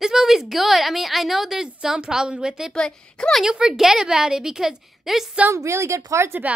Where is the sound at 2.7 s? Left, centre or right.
Centre.